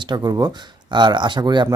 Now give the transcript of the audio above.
চেষ্টা করব। আর আশা করি আপনারা।